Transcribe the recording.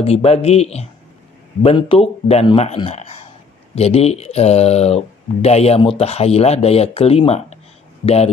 Bagi-bagi bentuk dan makna. Jadi daya mutakhayyilah, daya kelima dari